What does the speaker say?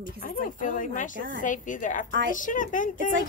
Because I don't feel like my shit's safe either. After the shit I've been through. It's like